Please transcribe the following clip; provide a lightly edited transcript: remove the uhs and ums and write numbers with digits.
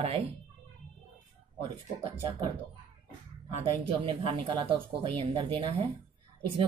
आए और इसको कच्चा कर दो। आधा इंच जो हमने बाहर निकाला था उसको वही अंदर देना है। इसमें।